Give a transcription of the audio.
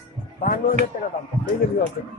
52,000 টাকা দাম। এই যে ভিউয়ার্স।